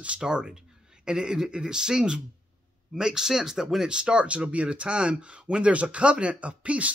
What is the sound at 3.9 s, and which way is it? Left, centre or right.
Speech, right.